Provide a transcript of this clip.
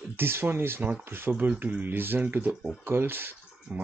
This one is not preferable to listen to the vocals.